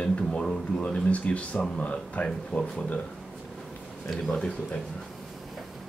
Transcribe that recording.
Then tomorrow do. That means give some time for the antibiotics to act.